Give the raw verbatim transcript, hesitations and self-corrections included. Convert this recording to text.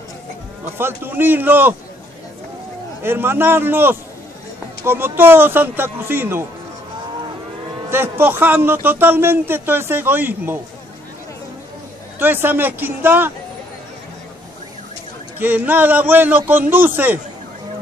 Nos falta unirnos, hermanarnos, como todo santacrucino, despojando totalmente todo ese egoísmo, toda esa mezquindad que nada bueno conduce.